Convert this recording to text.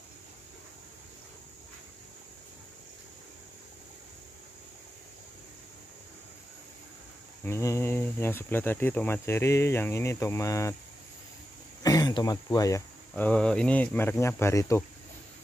Ini yang sebelah tadi tomat cherry, yang ini tomat tomat buah ya. Ini mereknya Barito.